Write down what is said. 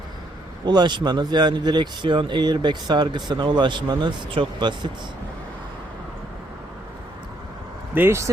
Ulaşmanız, yani direksiyon airbag sargısına ulaşmanız çok basit. Değiştir.